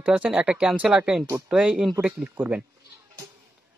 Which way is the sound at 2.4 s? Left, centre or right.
Right.